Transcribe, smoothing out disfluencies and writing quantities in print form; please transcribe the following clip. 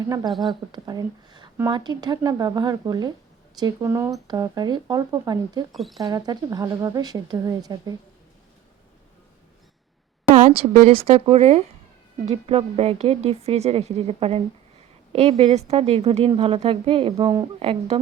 ঢাকনা ব্যবহার করতে পারেন। মাটির ঢাকনা ব্যবহার করলে যে কোনো তরকারি অল্প পানিতে খুব তাড়াতাড়ি ভালোভাবে সেদ্ধ হয়ে যাবে। পেঁয়াজ বেরেস্তা করে জিপলক ব্যাগে ডিপ ফ্রিজে রেখে দিতে পারেন। এই বেরেস্তা দীর্ঘদিন ভালো থাকবে এবং একদম।